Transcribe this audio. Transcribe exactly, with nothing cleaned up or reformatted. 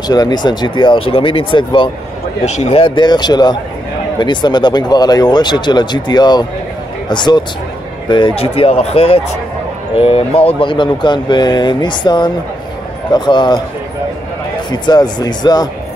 של הניסן ג'י טי אר, שגם היא נמצאת כבר בשלהי הדרך שלה. בניסן מדברים כבר על היורשת של ה-ג'י טי אר הזאת ב-ג'י טי אר אחרת. מה עוד מראים לנו כאן בניסן? ככה קפיצה זריזה.